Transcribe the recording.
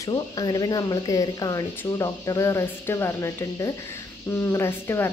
അങ്ങനെ പിന്നെ നമ്മൾ കയറി കാണിച്ചു. ഡോക്ടർ റെസ്റ്റ് പറഞ്ഞിട്ടുണ്ട്. റെസ്റ്റ്.